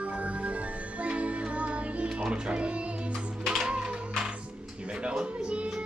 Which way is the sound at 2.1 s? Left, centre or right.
Right.